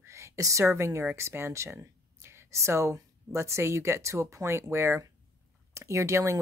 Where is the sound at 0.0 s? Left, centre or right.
Right.